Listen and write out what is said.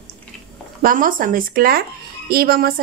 Vamos a mezclar y vamos a